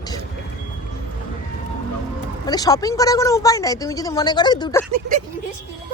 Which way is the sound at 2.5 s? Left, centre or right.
Centre.